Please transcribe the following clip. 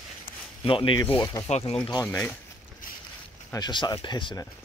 Not needed water for a fucking long time, mate. And it's just sat there pissing it.